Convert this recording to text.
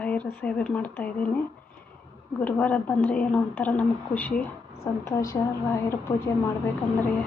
ರಾಯರ ಸೇವೆ ಮಾಡ್ತಾಯಿದ್ದೀನಿ. ಗುರುವಾರ ಬಂದರೆ ಏನೋ ಒಂಥರ ನಮ್ಗೆ ಖುಷಿ, ಸಂತೋಷ. ರಾಯರ ಪೂಜೆ ಮಾಡಬೇಕಂದ್ರೆ.